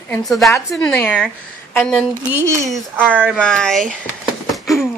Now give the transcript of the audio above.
And so that's in there. And then these are my